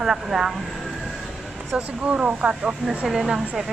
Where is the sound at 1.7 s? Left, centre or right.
Centre.